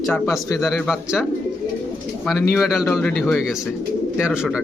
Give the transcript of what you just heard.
4-5 ফেদারের বাচ্চা, মানে new adult already হয়ে গেছে, 1300 টাকা।